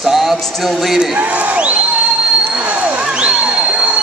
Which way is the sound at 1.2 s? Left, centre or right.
Right.